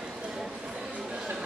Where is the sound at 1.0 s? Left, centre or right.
Centre.